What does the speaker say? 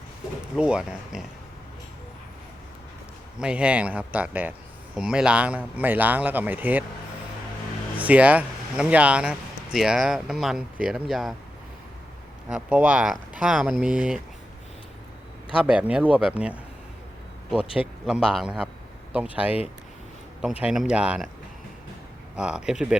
รั่วนะเนี่ย ไม่แห้งนะครับ ตากแดด ผมไม่ล้างนะครับ ไม่ล้างแล้วก็ไม่ test เสียน้ำยานะครับ เสียน้ำมัน เสียน้ำยา นะครับ เพราะว่าถ้าแบบนี้รั่วแบบนี้ ตรวจเช็คลำบากนะครับ ต้องใช้น้ำยานะF11